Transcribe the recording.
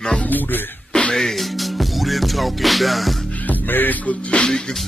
Now who that mad? Who that talking down? Mad 'cause the niggas.